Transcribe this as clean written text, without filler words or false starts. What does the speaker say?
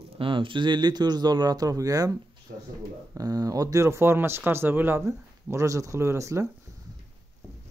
Ha, 350-400 dollar atrofiga ham chiqarsa bo'ladi. Oddiyroq forma chiqarsa bo'ladi. Murojaat qilaverasizlar.